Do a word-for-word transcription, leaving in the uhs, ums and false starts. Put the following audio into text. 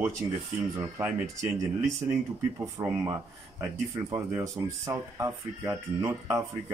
Watching the films on climate change and listening to people from uh, uh, different parts. There from South Africa to North Africa.